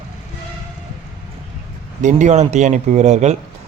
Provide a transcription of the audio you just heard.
திண்டிவனம் தீயணைப்பு வீரர்கள்.